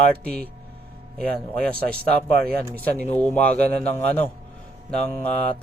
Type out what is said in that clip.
Ayan, o kaya sa stop bar, ayan, minsan inuumaga na ng ano, ng